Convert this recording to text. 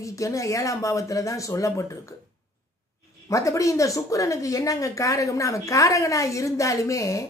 ஏழாம் பாவத்தில் தான் சொல்லப்பட்டிருக்கு. மற்றபடி இந்த சுக்கிரனுக்கு என்னங்க காரகம்னா, அவன் காரகனாக இருந்தாலுமே